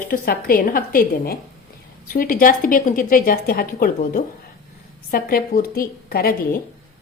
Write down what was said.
ಅಷ್ಟು ಸಕ್ಕರೆಯನ್ನು ಹಾಕ್ತಾ ಇದ್ದೇನೆ. ಸ್ವೀಟ್ ಜಾಸ್ತಿ ಬೇಕು ಅಂತಿದ್ರೆ ಜಾಸ್ತಿ ಹಾಕಿಕೊಳ್ಬೋದು. ಸಕ್ಕರೆ ಪೂರ್ತಿ ಕರಗಲಿ.